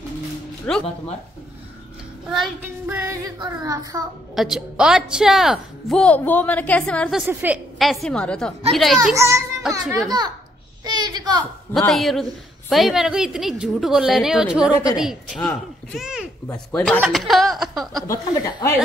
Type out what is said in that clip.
रुक। बात मार। राइटिंग पे कर रहा था। अच्छा अच्छा, वो मैंने कैसे मारा था? सिर्फ ऐसे मारा था कि राइटिंग अच्छी कर। तेज का। बताइए रुद्र भाई, मैंने कोई इतनी झूठ बोल रहा है नहीं, वो छोरो कदी। हाँ, बस कोई बात नहीं। बता बेटा।